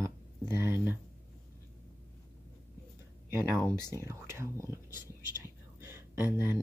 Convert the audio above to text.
Then, yeah, now I'm staying at a hotel. I'm not gonna stay much time though. And then.